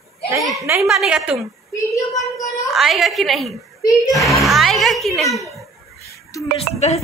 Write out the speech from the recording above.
नहीं, नहीं मानेगा तुम। वीडियो बंद करो। आएगा कि नहीं? आएगा कि नहीं? तुम मेरे से बहस।